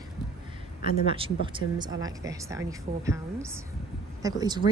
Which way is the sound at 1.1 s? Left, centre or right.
Centre.